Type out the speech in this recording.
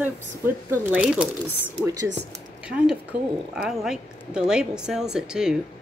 Soaps with the labels, which is kind of cool. I like the label sells it too.